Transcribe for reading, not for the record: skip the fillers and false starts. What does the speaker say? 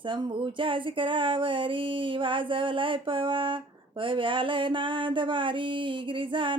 शंभूच्या शिखरावरी वाजवलाय पवा, पव्याला नाद भारी गिरिजा.